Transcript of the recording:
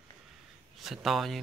Sẽ to như.